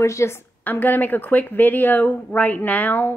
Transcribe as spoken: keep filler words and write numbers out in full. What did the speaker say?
Was just, I'm gonna make a quick video right now.